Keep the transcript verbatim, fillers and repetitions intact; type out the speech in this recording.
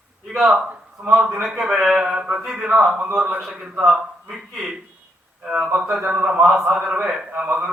ಈಗ ಸುಮಾರು ದಿನಕ್ಕೆ ಬೆ- ಪ್ರತಿದಿನ ಒಂದೂವರೆ ಲಕ್ಷಕ್ಕಿಂತ ಮಿಕ್ಕಿ ಆ, ಭಕ್ತ ಜನರ ಮಹಾಸಾಗರವೇ ಆ, ಮಧುರ.